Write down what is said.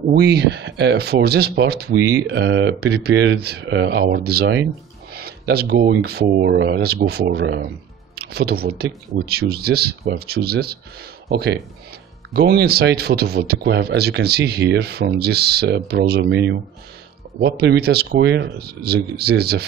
We for this part we prepared our design. Let's go for photovoltaic. We choose this. We have choose this. Okay, going inside photovoltaic, we have, as you can see here from this browser menu, watt per meter square. The